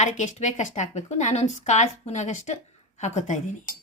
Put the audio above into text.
ಖಾರಕ್ಕೆ ಎಷ್ಟು ಬೇಕಷ್ಟು ಹಾಕಬೇಕು. ನಾನೊಂದು ಕಾಲು ಸ್ಪೂನಾಗಷ್ಟು ಹಾಕೋತಾ ಇದ್ದೀನಿ.